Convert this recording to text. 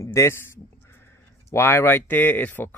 This Y right there is for